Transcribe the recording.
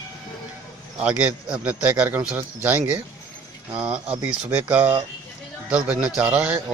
आगे अपने तय कार्यक्रम से जाएंगे। अभी सुबह का 10 बजना चाह रहा है।